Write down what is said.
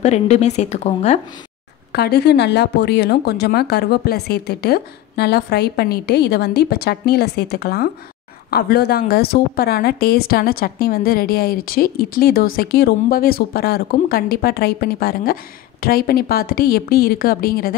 ரெண்டுமே சேர்த்துக்கோங்க. கடுகு நல்லா பொரியலும் கொஞ்சமாக கருவேப்பிலை சேர்த்துட்டு நல்லா ஃப்ரை பண்ணிவிட்டு இதை வந்து இப்போ சட்னியில் சேர்த்துக்கலாம். அவ்வளோதாங்க, சூப்பரான டேஸ்டான சட்னி வந்து ரெடி ஆயிடுச்சு. இட்லி தோசைக்கு ரொம்பவே சூப்பராக இருக்கும். கண்டிப்பாக ட்ரை பண்ணி பாருங்கள். ட்ரை பண்ணி பார்த்துட்டு எப்படி இருக்குது அப்படிங்கிறத.